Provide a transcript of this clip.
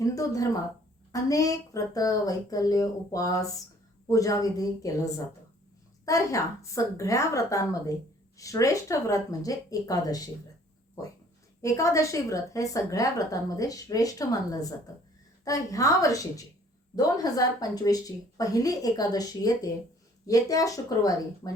हिंदू धर्मात अनेक व्रत, वैकल्य, उपवास, पूजाविधी केलं जातं. तर ह्या सगळ्या व्रतांमध्ये श्रेष्ठ व्रत म्हणजे एकादशी व्रत होय. एकादशी व्रत हे सगळ्या व्रतांमध्ये श्रेष्ठ मानलं जातं. तर ह्या वर्षीची 2025ची पहिली एकादशी येते येत्या शुक्रवारी.